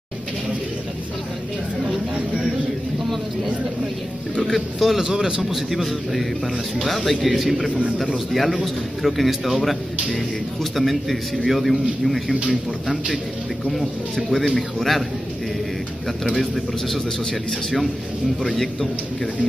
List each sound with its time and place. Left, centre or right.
4.6 s speech: centre
5.0 s speech: right
5.4 s speech: centre
16.3 s speech: centre
17.3 s speech: centre